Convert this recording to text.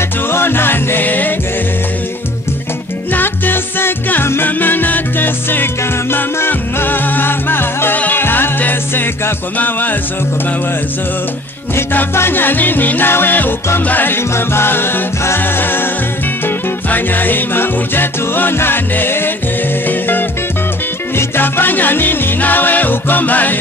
Tuonane. Nateseka mama, nateseka mama, nateseka kwa mawazo, kwa mawazo. Nitafanya nini nawe uko mbali mama? Fanya hima uje tuonane. Nitafanya nini nawe uko mbali?